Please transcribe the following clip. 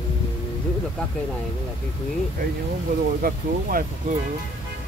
Giữ được các cây này mới là cây quý. Cây như hôm vừa rồi gặp chú ngoài Phủ Cừ.